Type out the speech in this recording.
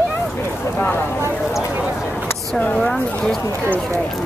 So we're on the Disney cruise right now.